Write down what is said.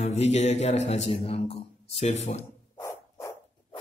V के जगह क्या रखना चाहिए था हमको, सिर्फ 1।